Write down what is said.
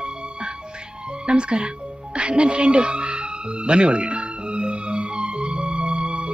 ನಮಸ್ಕಾರ, ನನ್ನ ಫ್ರೆಂಡು. ಬನ್ನಿ ಒಳಗೆ.